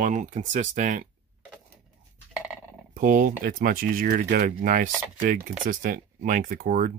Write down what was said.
One consistent pull, it's much easier to get a nice big consistent length of cord.